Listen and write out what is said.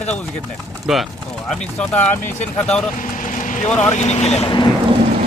ऊस घेत नाही. हो, आम्ही स्वतः शेणखतावर प्युअर ऑर्गेनिक केलेला आहे.